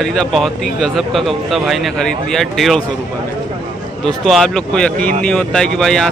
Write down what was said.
खरीदा, बहुत ही गजब का कबूतर भाई ने खरीद लिया है 150 रुपये में। दोस्तों आप लोग को यकीन नहीं होता है कि भाई यहाँ।